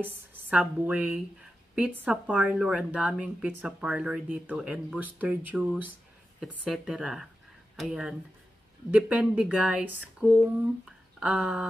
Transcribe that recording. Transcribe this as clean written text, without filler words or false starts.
Subway, pizza parlor, ang daming pizza parlor dito, and Booster Juice, etc. Ayan. Depende guys kung